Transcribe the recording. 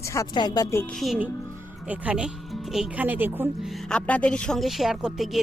ছাদটা একবার দেখিয়ে নিই। এইখানে দেখুন, আপনাদের সঙ্গে শেয়ার করতে গিয়ে।